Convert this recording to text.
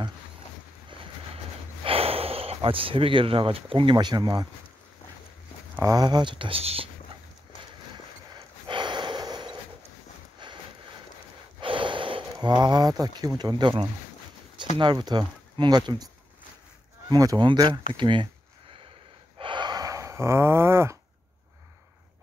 아침 새벽에 일어나가지고 공기 마시는 맛. 아, 좋다, 씨. 와, 다 기분 좋은데, 오늘. 첫날부터 뭔가 좋은데, 느낌이. 아.